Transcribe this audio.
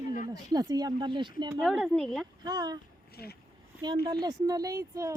लसणाचं यंदा लसणाला. एवढंच निघला. हा, यंदा लसण लईच.